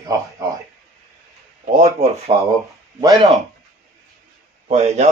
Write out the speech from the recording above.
Ay, ay. Ay, por favor. Bueno, pues ya.